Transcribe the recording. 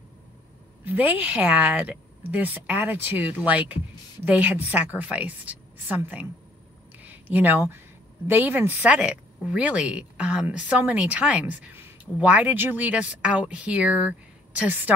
They had this attitude like they had sacrificed something. You know, they even said it really so many times. Why did you lead us out here to starve?